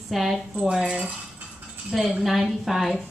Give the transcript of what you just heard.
Said for the 95.